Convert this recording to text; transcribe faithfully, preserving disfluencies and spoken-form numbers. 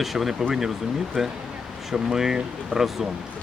Що вони повинні розуміти, що ми разом.